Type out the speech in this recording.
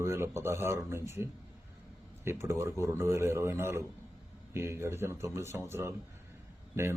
2016 నుంచి ఇప్పటి వరకు 2024 ఈ గడిచిన 9 సంవత్సరాలు నేను.